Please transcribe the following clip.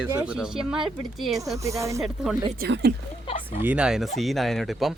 ശിഷ്യന്മാരെ പിടിച്ച് യേസോ പിതാവിന്റെ അടുത്ത് കൊണ്ടുവച്ചു. സീനായനോട്ട് ഇപ്പം.